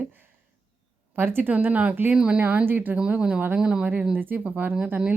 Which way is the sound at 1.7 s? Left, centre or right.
Right.